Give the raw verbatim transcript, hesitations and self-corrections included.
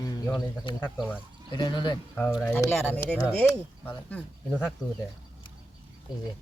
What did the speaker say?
এখন এই থাকতো আমার। এটা নিলেন। হ্যাঁ ওরা থাকলে আর আমি এটা দেই। ভালো। এনে থাকতো এটা, এই যে।